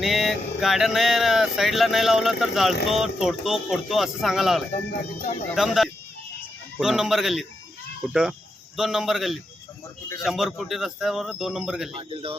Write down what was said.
आणि गाड्या नाही साईडला नाही लावलं तर जाळतो, तोडतो, फोडतो असं सांगायला लागलाय. दमदार 2 नंबर गल्लीत. कुठं? 2 नंबर गल्लीत, 100 फुटी रस्त्यावर 2 नंबर गल्ली.